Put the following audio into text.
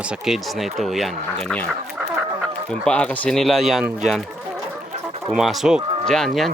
Sa cage na ito, yan, ganyan. Yung paa kasi nila yan, dyan. Pumasok, dyan, yan.